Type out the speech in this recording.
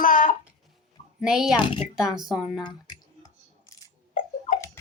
Neyi yaptıktan sonra?